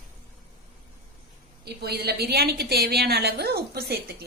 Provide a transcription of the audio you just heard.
இப்போ இதுல பிரியாணிக்கு தேவையான அளவு உப்பு சேர்த்துக்கலாம்.